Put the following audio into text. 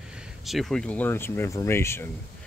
See if we can learn some information.